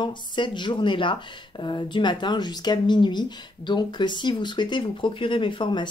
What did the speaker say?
Cette journée-là, du matin jusqu'à minuit. Donc si vous souhaitez vous procurer mes formations,